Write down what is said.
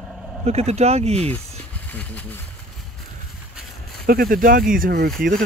Look at the doggies. Look at the doggies, Haruki. Look at